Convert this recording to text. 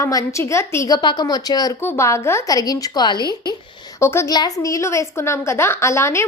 మంచిగా తీగపాకం వచ్చే వరకు బాగా కరిగించుకోవాలి. ఒక గ్లాస్ నీళ్లు వేసుకున్నాం కదా, అలానే